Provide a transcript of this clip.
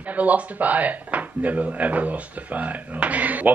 Never lost a fight. Never ever lost a fight, no.